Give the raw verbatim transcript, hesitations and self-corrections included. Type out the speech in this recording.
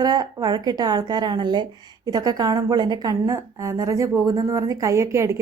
വഴക്കിട്ട ആൾക്കാരാണല്ലേ, ഇതൊക്കെ കാണുമ്പോൾ എന്റെ കണ്ണ് നിറഞ്ഞു പോകുന്നെന്ന് പറഞ്ഞ് കൈയൊക്കെ അടിക്കും.